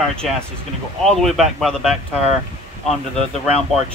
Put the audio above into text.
Chassis. It's going to go all the way back by the back tire onto the round bar.